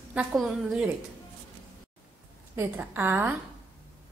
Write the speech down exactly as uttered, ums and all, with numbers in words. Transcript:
Na coluna da direita. Letra A.